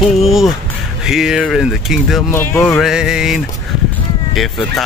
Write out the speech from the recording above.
Pool here in the Kingdom of Bahrain. If the